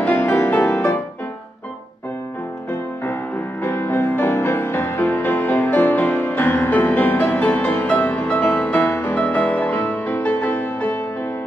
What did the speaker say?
(no speech)